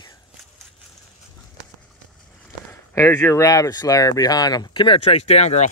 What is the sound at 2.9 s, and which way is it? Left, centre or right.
Speech, centre.